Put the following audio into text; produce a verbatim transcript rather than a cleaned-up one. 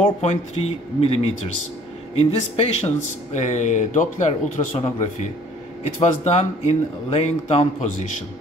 four point three millimeters. In this patient's uh, Doppler ultrasonography, it was done in laying down position.